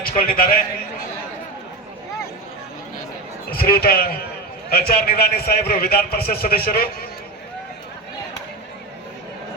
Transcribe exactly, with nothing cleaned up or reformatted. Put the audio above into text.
ಹಂಚಿಕೊಳ್ಳಿದ್ದಾರೆ. ಶ್ರೀಯುತ H R Nirani ಸಾಹೇಬರು, ವಿಧಾನ ಪರಿಷತ್ ಸದಸ್ಯರು.